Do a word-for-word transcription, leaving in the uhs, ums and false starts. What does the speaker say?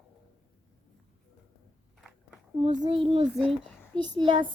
Музей, музей. Після.